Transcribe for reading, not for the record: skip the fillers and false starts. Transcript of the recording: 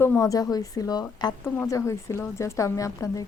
মজা হয়েছিল, এত মজা হয়েছিল, জাস্ট আমি আপনাদের।